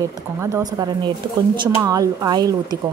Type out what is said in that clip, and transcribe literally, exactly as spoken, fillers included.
எடுத்துக்கோங்க. தோசை கரண்டி எடுத்து கொஞ்சமாக ஆல் ஆயில் ஊற்றிக்கோங்க.